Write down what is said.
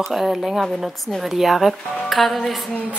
Länger benutzen über die Jahre. Kardeşim.